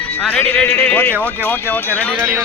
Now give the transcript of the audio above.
Ready ready. Okay okay okay okay, ready ready.